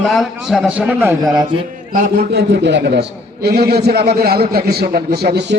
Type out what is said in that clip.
লাল সাদা সমন্বয় যারা আছে তারা বোল্টন ফুটবল একাদশ। এগিয়ে গিয়েছেন আমাদের আলো ট্রাকের সম্মানিত সদস্য।